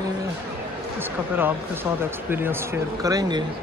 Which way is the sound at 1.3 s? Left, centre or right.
Centre.